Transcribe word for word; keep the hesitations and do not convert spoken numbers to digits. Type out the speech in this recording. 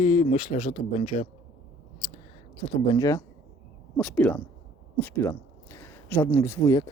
Myślę, że to będzie, co to będzie? Mospilan. Mospilan. Żadnych zwójek.